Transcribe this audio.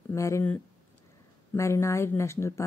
Marine National Park.